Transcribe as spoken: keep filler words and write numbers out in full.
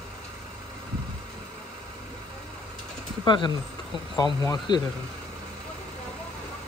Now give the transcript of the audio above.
คือพากันขอมหัวคือแท้ครับ